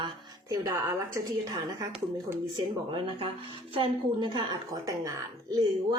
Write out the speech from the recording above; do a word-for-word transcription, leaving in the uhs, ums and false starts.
เทวดาอารักษ์เจ้าที่เจ้าทางนะคะ คุณเป็นคนมีเซนส์บอกแล้วนะคะ แฟนคุณนะคะอาจขอแต่งงาน หรือว่า